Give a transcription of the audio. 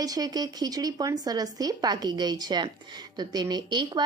છે કે ખીચડી પણ સરસથી પાકી ગઈ છે. તો તેને એકવાર